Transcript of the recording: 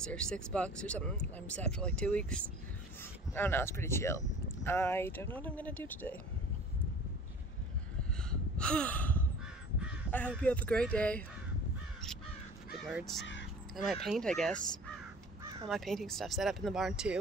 Or $6 or something. I'm set for like 2 weeks. I don't know, it's pretty chill. I don't know what I'm gonna do today. I hope you have a great day. Good words. I might paint, I guess. All my painting stuff set up in the barn too.